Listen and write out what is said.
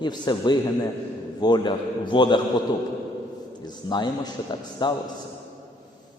І все вигине в водах потопу. І знаємо, що так сталося.